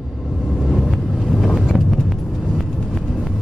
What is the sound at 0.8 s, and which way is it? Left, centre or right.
Vehicle, centre.